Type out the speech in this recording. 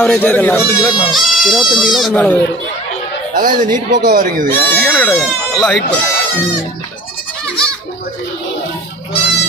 Average இதெல்லாம் 25 கிலோக்கு மேலே. 25 கிலோக்கு மேலே வரும். அதான் இந்த நீட் போக்கா வருங்க. இது சரியான கிடையாது, நல்லா ஹைட் பண்ணு.